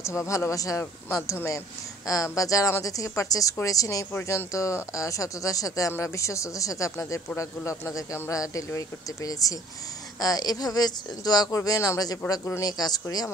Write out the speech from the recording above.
অথবা ভালোবাসার মাধ্যমে, বা যারা আমাদের থেকে পারচেস করেছেন এই পর্যন্ত সততার সাথে আমরা বিশ্বস্ততার সাথে আপনাদের প্রোডাক্টগুলো আপনাদেরকে আমরা ডেলিভারি করতে পেরেছি। এভাবে দোয়া করবেন আমরা যে প্রোডাক্টগুলো নিয়ে কাজ করি।